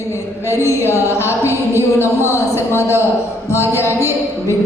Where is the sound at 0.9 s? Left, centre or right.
Left.